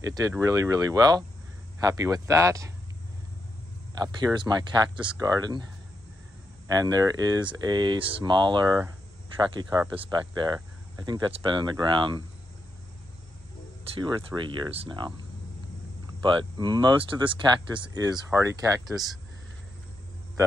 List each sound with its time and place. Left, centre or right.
0.0 s speech: centre
4.0 s speech: centre
6.7 s speech: centre
13.9 s speech: centre
16.2 s speech: centre